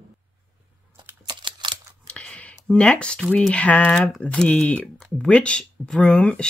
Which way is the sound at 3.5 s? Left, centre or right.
Left.